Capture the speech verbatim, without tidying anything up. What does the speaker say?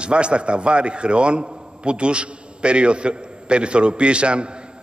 Βάσταχτα βάρη χρεών που τους περιθωριοποίησαν.